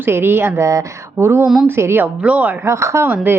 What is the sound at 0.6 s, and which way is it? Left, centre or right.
Speech, right.